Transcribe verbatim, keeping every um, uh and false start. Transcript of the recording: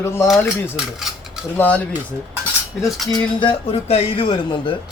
ഒരു നാല് പീസ് ഉണ്ട്, ഒരു നാല് പീസ്. പിന്നെ സ്റ്റീലിന്റെ ഒരു കയ്യിൽ വരുന്നുണ്ട്.